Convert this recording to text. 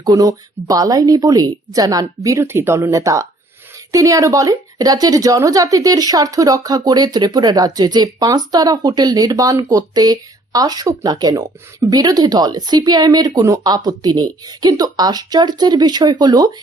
কোনো বালাই নেই বলে জানান বিরোধী দলনেতা। তিনি আরো বলেন, রাজ্যের জনজাতিদের স্বার্থ রক্ষা করে ত্রিপুরা রাজ্যে যে পাঁচতারা হোটেল নির্মাণ করতে আসুক না কেন, বিরোধী দল সিপিআইএম এর কোনো আপত্তি নেই। কিন্তু আশ্চর্যের বিষয় হল,